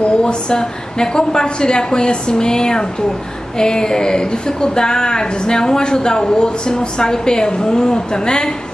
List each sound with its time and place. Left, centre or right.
0.2 s speech: left